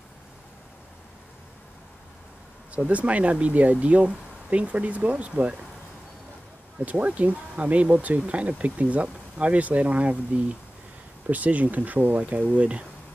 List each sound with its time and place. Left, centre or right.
2.7 s speech: right
6.8 s speech: right